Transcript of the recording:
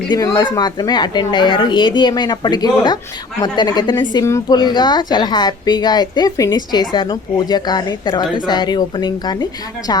Members మాత్రమే attend అయ్యారు. ఏది ఏమైనప్పటికీ కూడా మొత్తానికైతే నేను సింపుల్గా చాలా హ్యాపీగా అయితే ఫినిష్ చేశాను పూజ కానీ తర్వాత శారీ ఓపెనింగ్ కానీ.